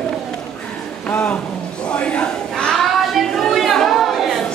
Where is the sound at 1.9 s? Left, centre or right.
Left.